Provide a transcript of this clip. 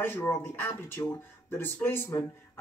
Measure of the amplitude, the displacement,